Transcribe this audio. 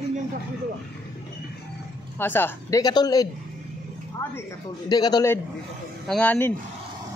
Asa? Di katulid. Ah, di katulid. Di katulid. Hanganin.